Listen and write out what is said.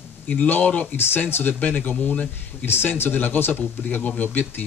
In loro il senso del bene comune, il senso della cosa pubblica come obiettivo.